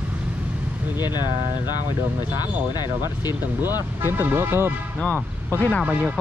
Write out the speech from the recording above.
Tự nhiên là ra ngoài đường người sáng ngồi này rồi bắt xin từng bữa, kiếm từng bữa cơm, đúng không? Có khi nào mà nhiều.